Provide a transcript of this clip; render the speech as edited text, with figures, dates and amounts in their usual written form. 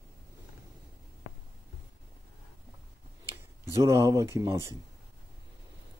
Զորահավաքի մասին։